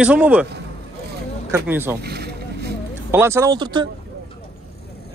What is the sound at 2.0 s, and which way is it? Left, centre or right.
Boat, right.